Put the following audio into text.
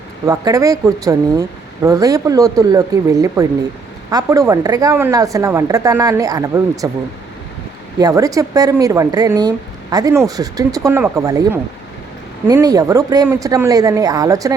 ఒక్కడవే కూర్చొని హృదయపు లోతుల్లోకి వెళ్ళిపోయింది. అప్పుడు ఒంటరిగా ఉండాల్సిన ఒంటరితనాన్ని అనుభవించవు. ఎవరు చెప్పారు మీరు ఒంటరి అని? అది నువ్వు సృష్టించుకున్న ఒక వలయము. నిన్ను ఎవరూ ప్రేమించడం లేదనే ఆలోచన.